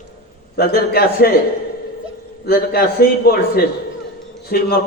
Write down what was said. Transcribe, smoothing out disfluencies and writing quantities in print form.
তাদের কাছেই পড়ছে সেই।